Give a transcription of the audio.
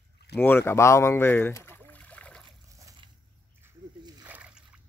Mua được cả bao mang về đây.